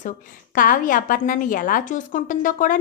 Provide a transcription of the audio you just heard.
కావ్య అపర్ణను ఎలా చూసుకుంటుందో కూడా.